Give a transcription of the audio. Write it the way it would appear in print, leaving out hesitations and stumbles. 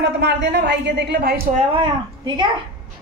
मत मार देना भाई के, देख ले भाई सोया हुआ है यहाँ, ठीक है।